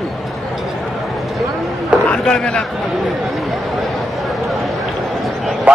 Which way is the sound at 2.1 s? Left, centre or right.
Centre.